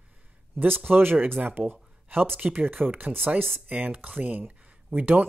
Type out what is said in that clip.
This closure example helps keep your code concise and clean. We don't